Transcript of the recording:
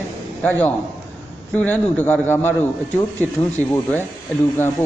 ဒါကြောင့် လှူဒါန်းသူ ဒကာဒကာမတို့ အကျိုးဖြစ်ထွန်းစေဖို့အတွက် အလှူခံပု